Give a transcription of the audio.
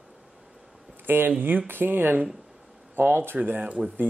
And you can alter that with